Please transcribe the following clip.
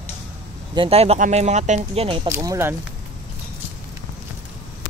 Diyan tayo, baka may mga tent dyan eh, pag umulan.